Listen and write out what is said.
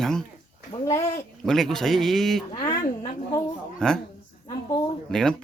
หยัง เบิ่งเลข เบิ่งเลขกูใส่อีก นั่นน้ำปู ฮะ น้ำปู เลขน้ำ